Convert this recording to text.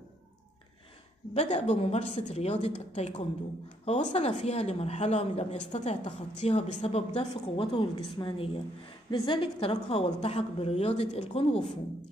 بدأ بممارسة رياضة التايكوندو ووصل فيها لمرحلة لم يستطع تخطيها بسبب ضعف قوته الجسمانية، لذلك تركها والتحق برياضة الكونغ فو.